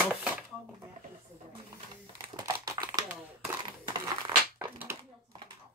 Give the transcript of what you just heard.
Off. Haul the mattress away. So it was.